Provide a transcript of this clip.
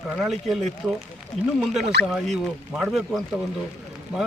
ಪ್ರಣಾಳಿಕೆಯಲ್ಲಿ ಇತ್ತು. ಇನ್ನು ಮುಂದೆನೂ ಸಹ ಇವು ಮಾಡಬೇಕು ಅಂತ ಒಂದು.